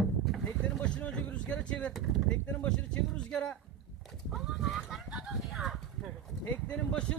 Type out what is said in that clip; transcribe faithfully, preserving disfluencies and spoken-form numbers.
Teknenin başını önce bir rüzgara çevir. Teknenin başını çevir rüzgara. Allah'ım ayaklarım da donuyor. Teknenin başı.